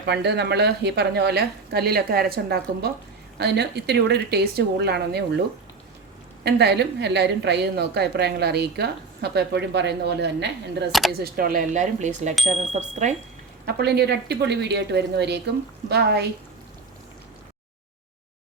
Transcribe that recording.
പണ്ട് നമ്മൾ ഈ പറഞ്ഞ പോലെ കല്ലിലൊക്കെ അരച്ചുണ്ടാക്കുമ്പോൾ അതിന് ഇത്തിരി കൂടെ ഒരു ടേസ്റ്റ് കൂടുതലാണെന്നേ ഉള്ളൂ. എന്തായാലും എല്ലാവരും ട്രൈ ചെയ്ത് നോക്കുക, അഭിപ്രായങ്ങൾ അറിയിക്കുക. അപ്പോൾ എപ്പോഴും പറയുന്ന പോലെ തന്നെ എന്റെ റെസിപ്പീസ് ഇഷ്ടമുള്ള എല്ലാവരും please like, share and subscribe. അപ്പോൾ ഇനി ഒരു അടിപൊളി വീഡിയോ ആയിട്ട് വരുന്നവരേക്കും ബായ്.